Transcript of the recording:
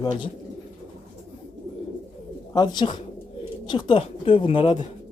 Güvercin. Hadi çık. Çık da döv bunları hadi.